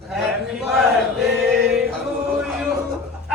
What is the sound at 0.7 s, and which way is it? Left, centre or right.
Chant, centre.